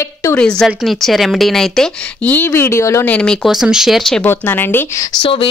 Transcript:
Effective రిజల్ట్ని ఇచ్చే రెమెడీని అయితే ఈ వీడియోలో నేను మీకోసం షేర్ చేయబోతున్నానండి. సో